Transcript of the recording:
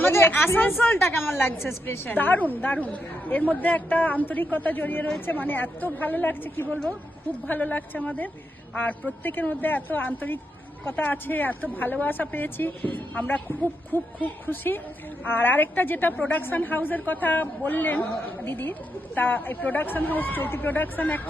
আমাদের আসানসোলটা কেমন লাগছে স্পেশালি? দারুণ দারুণ। এর মধ্যে একটা আন্তরিকতা জড়িয়ে রয়েছে, মানে এত ভালো লাগছে কি বলবো, খুব ভালো লাগছে আমাদের। আর প্রত্যেকের মধ্যে এত আন্তরিকতা আছে, এত ভালোবাসা পেয়েছি, আমরা খুব খুব খুব খুশি। আর আরেকটা যেটা প্রোডাকশন হাউসের কথা বললেন দিদি, তা এই প্রোডাকশন হাউস চৈতি প্রোডাকশন।